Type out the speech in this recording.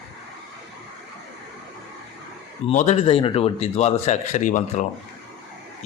మొదటిదైనటువంటి ద్వాదశాక్షరి మంత్రం.